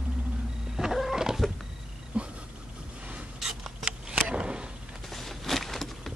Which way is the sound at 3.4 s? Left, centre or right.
Centre.